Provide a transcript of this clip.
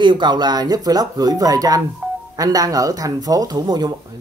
Yêu cầu là Nhất Vlog gửi về cho anh. Anh đang ở thành phố Thủ Dầu.